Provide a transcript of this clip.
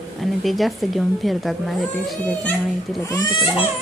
आणि ते जास्त घेऊन फिरतात माझ्यापेक्षा, त्याच्यामुळे तिला त्यांच्याकडे जास्त.